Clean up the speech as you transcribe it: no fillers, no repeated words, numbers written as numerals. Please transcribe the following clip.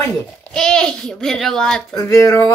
Ej, verovatno.